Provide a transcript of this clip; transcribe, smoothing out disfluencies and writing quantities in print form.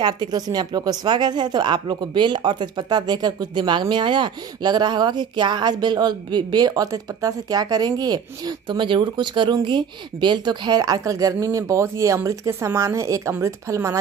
आरती की रसोई में आप लोग को स्वागत है। तो आप लोग को बेल और तेजपत्ता देखकर कुछ दिमाग में आया, लग रहा होगा कि क्या आज बेल और तेजपत्ता से क्या करेंगे। तो मैं ज़रूर कुछ करूँगी। बेल तो खैर आजकल गर्मी में बहुत ही अमृत के समान है, एक अमृत फल माना।